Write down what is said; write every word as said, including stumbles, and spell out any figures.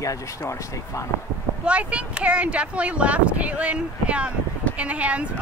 You guys are still in a state final. Well, I think Karen definitely left Caitlin um, in the hands.